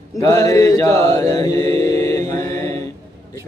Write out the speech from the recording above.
घर जा रहे हैं।